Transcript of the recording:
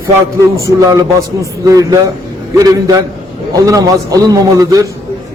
Farklı unsurlarla, baskı unsurlarıyla görevinden alınamaz, alınmamalıdır.